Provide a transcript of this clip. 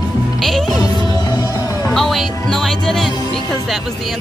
8. Oh wait, no I didn't, because that was the end.